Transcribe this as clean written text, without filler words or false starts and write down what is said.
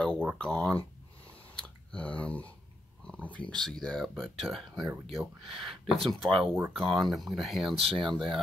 Work on. I don't know if you can see that, but there we go. Did some file work on. I'm going to hand sand that.